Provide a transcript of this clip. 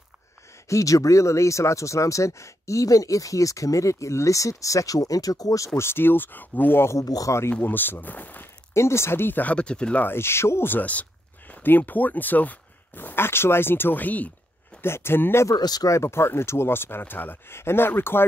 He, Jibreel alayhi salatu wasalam, said, even if he has committed illicit sexual intercourse or steals, Ruwahu Bukhari wa Muslim. In this hadith, Ahabata fillah, it shows us the importance of actualizing Tawheed, that to never ascribe a partner to Allah subhanahu wa ta'ala. And that requires